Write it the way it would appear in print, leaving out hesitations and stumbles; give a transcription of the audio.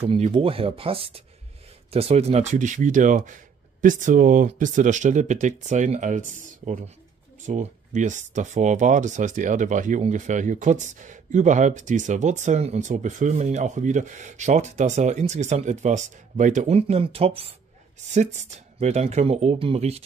Vom Niveau her passt. Der sollte natürlich wieder bis zu der Stelle bedeckt sein, als oder so wie es davor war. Das heißt, die Erde war hier ungefähr hier kurz überhalb dieser Wurzeln und so befüllen wir ihn auch wieder. Schaut, dass er insgesamt etwas weiter unten im Topf sitzt, weil dann können wir oben richtig